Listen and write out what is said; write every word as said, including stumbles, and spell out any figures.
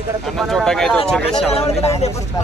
అన్నం చూడటానికి అయితే వచ్చారు గైస్ చాలా మంది.